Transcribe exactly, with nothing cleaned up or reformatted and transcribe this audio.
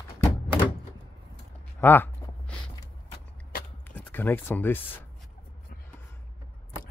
Ah, it connects on this.